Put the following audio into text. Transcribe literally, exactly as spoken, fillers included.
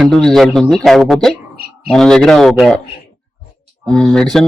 Result ఉంది. కాకపోతే మన దగ్గర ఒక మెడిసిన్.